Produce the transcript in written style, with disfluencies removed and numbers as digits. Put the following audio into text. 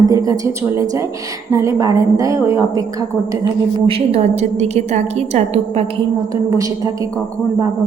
মাদের কাছে চলে যায়, নাহলে বারান্দায় ওই অপেক্ষা করতে থাকে, বসে দরজার দিকে তাকিয়ে চাতক পাখির মতন বসে থাকে কখন বাবা।